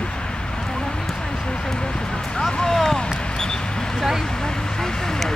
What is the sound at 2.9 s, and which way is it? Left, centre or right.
Basketball bounce, left.